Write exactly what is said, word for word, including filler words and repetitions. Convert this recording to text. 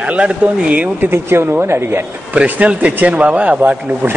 వేలాడుతోంది, ఏమిటి తెచ్చావు నువ్వు అని అడిగాను. ప్రశ్నలు తెచ్చాను బాబా, ఆ వాటిని ఇప్పుడు.